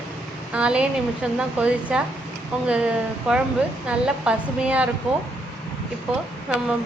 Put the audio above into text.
4 நிமிஷம்தான் கொதிச்சா உங்கள் குழம்பு நல்லா பசுமையாக இருக்கும். இப்போது நம்ம.